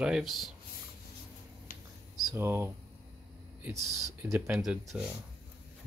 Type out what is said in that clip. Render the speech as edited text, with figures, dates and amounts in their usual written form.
Drives. So it's independent.